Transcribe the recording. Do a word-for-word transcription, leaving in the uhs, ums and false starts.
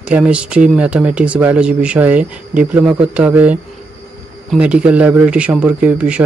Chemistry, mathematics, biology বিষয়ে diploma করতে হবে। মেডিকেল ল্যাবরেটরি সম্পর্কে বিষয়।